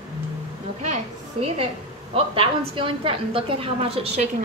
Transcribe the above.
Okay, see that? Oh, that one's feeling threatened. Look at how much it's shaking.